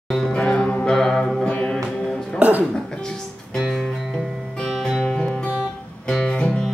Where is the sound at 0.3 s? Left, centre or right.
Centre.